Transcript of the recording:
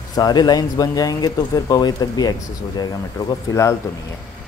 सारे लाइंस बन जाएंगे तो फिर पवई तक भी एक्सेस हो जाएगा मेट्रो का, फ़िलहाल तो नहीं है।